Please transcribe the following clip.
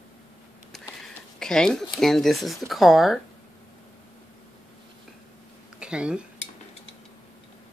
Okay, and this is the card. Okay.